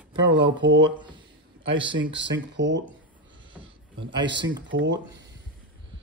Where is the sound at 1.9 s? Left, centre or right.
Right.